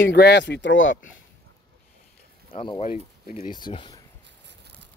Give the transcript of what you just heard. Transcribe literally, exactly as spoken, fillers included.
Eating grass, we throw up. I don't know why they look at these two.